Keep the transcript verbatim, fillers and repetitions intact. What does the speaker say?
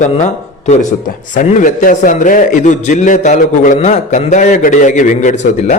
ಅನ್ನ ತೋರಿಸುತ್ತೆ. ಸಣ್ಣ ವ್ಯತ್ಯಾಸ ಅಂದ್ರೆ ಇದು ಜಿಲ್ಲೆ, ತಾಲೂಕುಗಳನ್ನ ಕಂದಾಯ ಗಡಿಯಾಗಿ ವಿಂಗಡಿಸೋದಿಲ್ಲ.